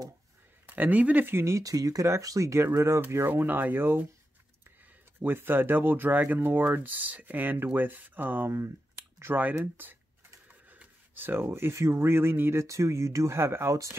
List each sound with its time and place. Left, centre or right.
0.7 s speech: right
1.3 s speech: right
1.6 s speech: right
2.0 s speech: right
3.3 s speech: right
5.2 s speech: right
8.5 s speech: right
9.6 s speech: right
11.1 s speech: right
13.4 s speech: right